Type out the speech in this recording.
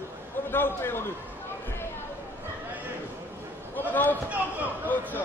Op het hoofd, Merel nu. Op het hoofd. Goed zo.